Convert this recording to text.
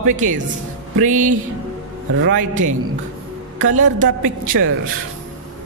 Topic is pre-writing. Color the picture.